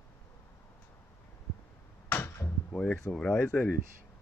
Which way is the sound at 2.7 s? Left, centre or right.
Left.